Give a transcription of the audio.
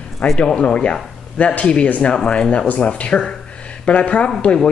I don't know yet. That TV is not mine. That was left here. But I probably will